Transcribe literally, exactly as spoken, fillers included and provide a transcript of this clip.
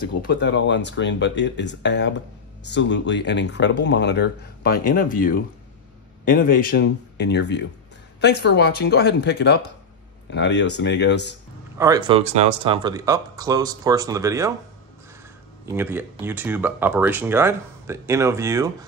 We'll put that all on screen, but it is absolutely an incredible monitor by InnoView. Innovation in your view. Thanks for watching. Go ahead and pick it up. And adios, amigos. All right, folks, now it's time for the up-close portion of the video. You can get the YouTube operation guide, the InnoView.